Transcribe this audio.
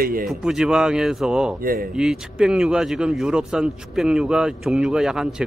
북부지방에서 이 측백류가 지금 유럽산 측백류가 종류가 약 한